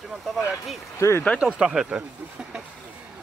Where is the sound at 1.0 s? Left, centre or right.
Left.